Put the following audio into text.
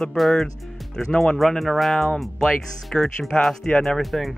The birds, there's no one running around, bikes skirching past you and everything.